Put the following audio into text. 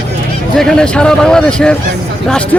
যেখানে সারা বাংলাদেশের রাষ্ট্রীয়।